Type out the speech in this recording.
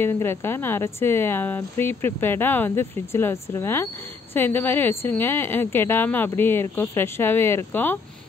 முடியாதுங்கிறக்காக நான் அரைச்சி ப்ரிப்பேர்டாக வந்து ஃப்ரிட்ஜில் வச்சுருவேன். ஸோ இந்த மாதிரி வச்சுருங்க, கெடாமல் அப்படியே இருக்கும், ஃப்ரெஷ்ஷாகவே இருக்கும்.